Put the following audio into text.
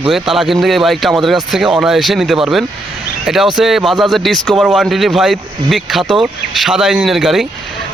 তারা কিন্তু এই বাইকটা আমাদের কাছ থেকে অনায়াসে নিতে পারবেন। এটা হচ্ছে বাজাজের ডিসকভার 125, বিখ্যাত সাদা ইঞ্জিনের গাড়ি।